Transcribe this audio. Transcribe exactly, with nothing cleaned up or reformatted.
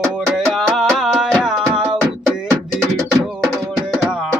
आया, उसे दिल छोड़ आया।